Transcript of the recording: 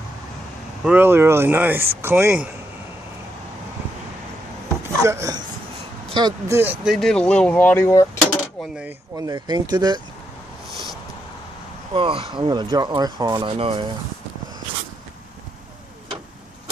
Really, really nice, clean. They did a little body work to it when they painted it. Oh, I'm gonna drop my phone, I know, yeah.